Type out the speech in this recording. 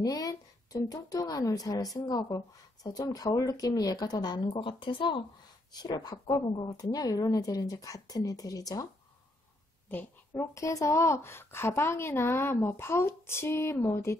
좀 뚱뚱한 울사를 쓴 거고, 그래서 좀 겨울 느낌이 얘가 더 나는 것 같아서 실을 바꿔본 거거든요. 이런 애들은 이제 같은 애들이죠. 네, 이렇게 해서 가방이나 뭐 파우치, 뭐.